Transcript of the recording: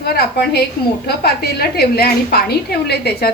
आपण हे एक मोठं पातेलं ठेवलंय आणि पाणी ठेवलंय त्याच्यात.